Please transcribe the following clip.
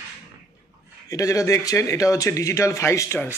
এটা যেটা দেখছেন এটা হচ্ছে ডিজিটাল 5 স্টার।